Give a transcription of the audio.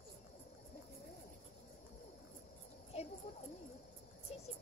대부분 언니 70.